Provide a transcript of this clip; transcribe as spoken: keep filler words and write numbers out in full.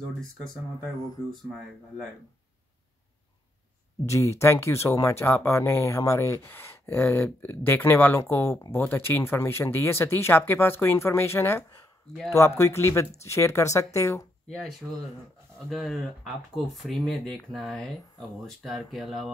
जो डिस्कशन होता है वो भी उसमें आएगा live. Ji, thank you so much. आपने हमारे देखने वालों को बहुत अच्छी इन्फॉर्मेशन दी है। सतीश, आपके पास कोई इन्फॉर्मेशन है तो आप क्विकली शेयर कर सकते हो? या श्योर। अगर आपको फ्री में देखना है अब हॉटस्टार के अलावा।